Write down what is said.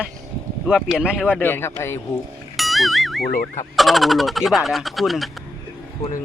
หรือว่าเปลี่ยนไหมหรือว่าเดิม เปลี่ยนครับไอ้หูโหลดครับ อ๋อหูโหลดกี่บาทอะคู่หนึ่ง คู่หนึ่ง